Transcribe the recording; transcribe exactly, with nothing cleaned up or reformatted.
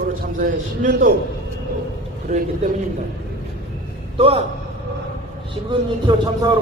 참사의 십 년도 그러했기 때문입니다. 또한 십금리 태워 참사로.